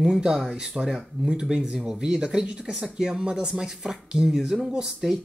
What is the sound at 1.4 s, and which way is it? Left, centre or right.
Speech, centre.